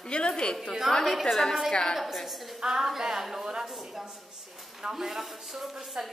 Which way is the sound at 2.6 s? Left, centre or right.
Centre.